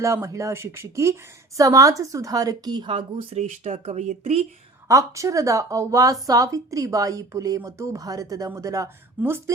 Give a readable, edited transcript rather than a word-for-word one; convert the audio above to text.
ಮಹಿಳಾ ಶಿಕ್ಷಕಿ, ಸಮಾಜ ಸುಧಾರಕಿ ಹಾಗೂ ಶ್ರೇಷ್ಠ ಕವಯಿತ್ರಿ, ಅಕ್ಷರದ ಅವ್ವ ಸಾವಿತ್ರಿಬಾಯಿ ಫುಲೆ ಮತ್ತು ಭಾರತದ ಮೊದಲ ಮುಸ್ಲಿಂ.